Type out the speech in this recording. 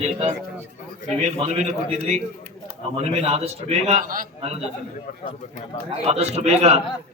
ನೀವೇನ್ ಮನವಿನ ಕೊಟ್ಟಿದ್ರಿ, ಆ ಮನವಿನ ಆದಷ್ಟು ಬೇಗ.